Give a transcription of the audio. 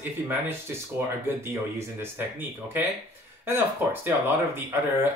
If you manage to score a good deal using this technique, okay? And of course, there are a lot of the other